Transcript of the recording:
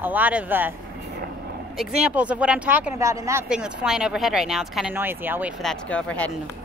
A lot of examples of what I'm talking about in that thing that's flying overhead right now. It's kind of noisy. I'll wait for that to go overhead and